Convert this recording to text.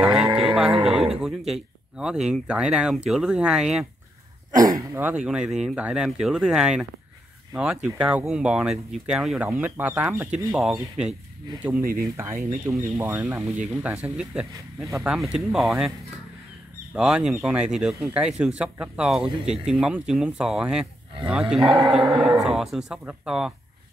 Tại chữa 3 tháng rưỡi nè cô chú chị. Đó thì hiện tại đang ôm chữa lứa thứ hai nha. Đó thì con này thì hiện tại đang chữa lứa thứ hai nè. Nó chiều cao của con bò này thì chiều cao nó dao động 1m38 39 bò của chú chị. Nói chung thì hiện tại nói chung thì con bò này nó nằm cái gì cũng tàn sáng nhất rồi, 1m38 39 bò ha. Đó, nhưng mà con này thì được cái xương sóc rất to của chú chị, chân móng sò ha. Đó, chân móng sò, xương sóc rất to.